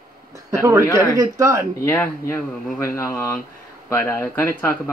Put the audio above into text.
We're getting it done. Yeah, we're moving along. But I'm going to talk about.